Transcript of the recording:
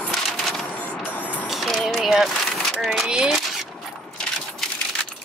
Okay, we got 3.